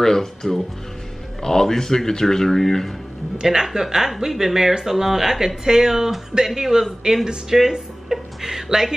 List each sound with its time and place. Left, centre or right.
0.0 s speech: centre
3.3 s speech: right
3.6 s speech: centre
8.1 s music: centre